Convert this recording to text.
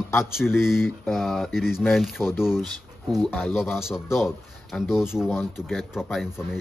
Actually, it is meant for those who are lovers of dog and those who want to get proper information.